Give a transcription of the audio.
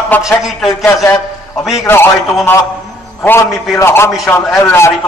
Segítő kezet a végrehajtónak valamiféle hamisan előállított.